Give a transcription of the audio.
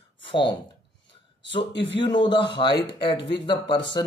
formed. So if you know the height at which the person